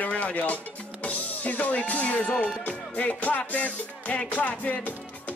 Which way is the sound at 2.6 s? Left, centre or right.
Left.